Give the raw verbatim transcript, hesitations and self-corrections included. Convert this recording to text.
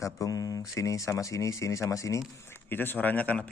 Gabung sini sama sini, sini sama sini, itu suaranya akan lebih.